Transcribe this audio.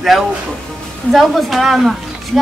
Za huko. Za huko salama.